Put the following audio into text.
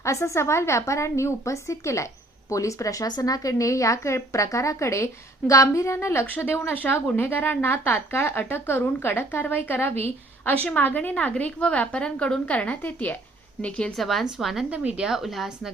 असा सवाल व्यापाऱ्यांनी उपस्थित केलाय. पोलीस प्रशासनाकडे या प्रकाराकडे गांभीर्यानं लक्ष देऊन अशा गुन्हेगारांना तात्काळ अटक करून कडक कारवाई करावी, अशी मागणी नागरिक व व्यापाऱ्यांकडून करण्यात येते. निखिल चव्हाण, स्वानंद मीडिया, उल्हासनगर.